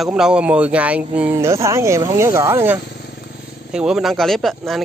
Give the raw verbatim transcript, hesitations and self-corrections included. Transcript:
Cũng đâu mười ngày nửa tháng gì mình không nhớ rõ nữa nha. Thì bữa mình đăng clip đó, nên.